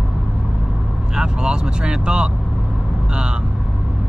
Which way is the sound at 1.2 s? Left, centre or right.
Centre.